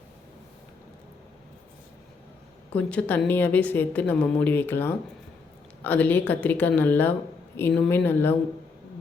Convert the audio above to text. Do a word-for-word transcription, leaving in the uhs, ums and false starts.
கொஞ்சம் தண்ணியாகவே சேர்த்து நம்ம மூடி வைக்கலாம். அதுலேயே கத்திரிக்காய் நல்லா இன்னுமே நல்லா.